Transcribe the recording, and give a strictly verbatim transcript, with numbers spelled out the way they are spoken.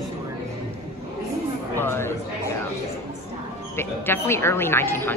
But yeah, definitely early nineteen hundreds.